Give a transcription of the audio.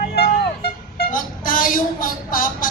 Huwag tayong magpapa.